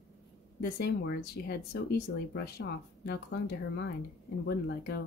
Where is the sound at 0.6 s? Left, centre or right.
Left.